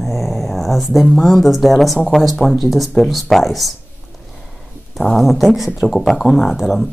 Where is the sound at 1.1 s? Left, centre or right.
Centre.